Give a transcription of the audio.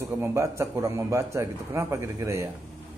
Suka membaca, kurang membaca gitu. Kenapa kira-kira ya?